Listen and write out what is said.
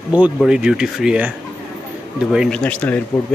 बहुत बड़ी duty free है Dubai international airport पे।